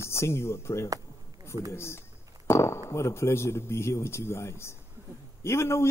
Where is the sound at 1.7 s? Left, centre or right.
Left.